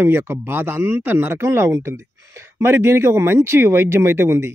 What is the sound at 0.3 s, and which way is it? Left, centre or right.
Speech, right.